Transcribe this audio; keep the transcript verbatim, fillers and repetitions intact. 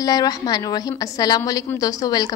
बिस्मिल्लाहिर्रहमानिर्रहीम। अस्सलाम वालेकुम दोस्तों, welcome.